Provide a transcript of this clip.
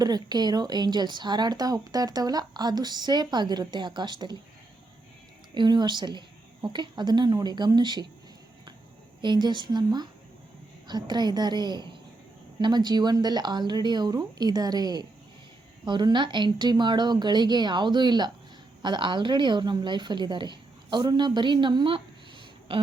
ರೆಕ್ಕೆ ಇರೋ ಏಂಜಲ್ಸ್ ಹಾರಾಡ್ತಾ ಹೋಗ್ತಾ ಇರ್ತಾವಲ್ಲ, ಅದು ಸೇಫ್ ಆಗಿರುತ್ತೆ ಆಕಾಶದಲ್ಲಿ, ಯೂನಿವರ್ಸಲ್ಲಿ. ಓಕೆ, ಅದನ್ನು ನೋಡಿ ಗಮನಿಸಿ. ಏಂಜಲ್ಸ್ ನಮ್ಮ ಹತ್ತಿರ ಇದ್ದಾರೆ, ನಮ್ಮ ಜೀವನದಲ್ಲಿ ಆಲ್ರೆಡಿ ಅವರು ಇದ್ದಾರೆ. ಅವರನ್ನು ಎಂಟ್ರಿ ಮಾಡೋ ಗಳಿಗೆ ಯಾವುದೂ ಇಲ್ಲ, ಅದು ಆಲ್ರೆಡಿ ಅವ್ರು ನಮ್ಮ ಲೈಫಲ್ಲಿದ್ದಾರೆ. ಅವರನ್ನು ಬರೀ ನಮ್ಮ.